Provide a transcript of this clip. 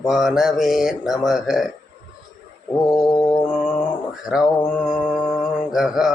பானவே நமக. ஓம் ஹ்ரௌம்.